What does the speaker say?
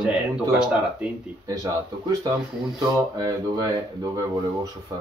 Cioè, tocca stare attenti. Esatto, questo è un punto dove volevo soffermarmi.